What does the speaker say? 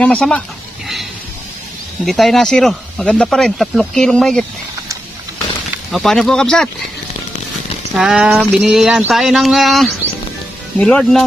Masama. Hindi tayo nasiro. Maganda pa rin. 3 kilong mahigit. O, paano po, kabsat? Biniyayaan tayo ng ni Lord ng